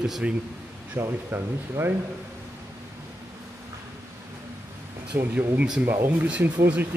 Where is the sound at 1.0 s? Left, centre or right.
Right.